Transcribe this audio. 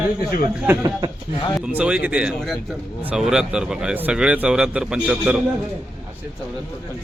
तुमचं वय किती आहे? 74. बघा, हे सगळे 74, 75.